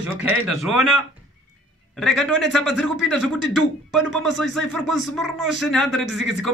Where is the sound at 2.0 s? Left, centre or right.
Centre.